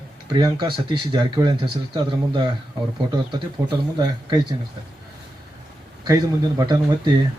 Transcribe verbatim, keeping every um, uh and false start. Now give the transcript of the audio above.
ಪ್ರಿಯಾಂಕಾ ಸತೀಶ್ ಜಾರಕಿಹೊಳಿ ಅಂತ ಹೆಸರು ಇರ್ತದೆ. ಅದ್ರ ಮುಂದೆ ಅವ್ರ ಫೋಟೋ ಇರ್ತೈತಿ. ಫೋಟೋದ ಮುಂದೆ ಕೈ ಚಿಹ್ನೆ ಇರ್ತೈತಿ. ಕೈದ ಮುಂದಿನ ಬಟನ್ ಒತ್ತಿ.